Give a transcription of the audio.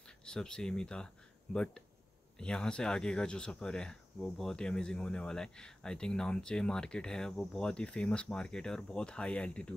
सब सेम ही था। बट यहाँ से आगे का जो सफ़र है वो बहुत ही अमेजिंग होने वाला है। I think Namche market है वो बहुत ही फेमस मार्केट है और बहुत हाई एल्टीट्यूड।